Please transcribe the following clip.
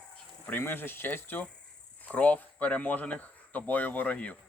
Прийми же з честю кров переможених тобою ворогів.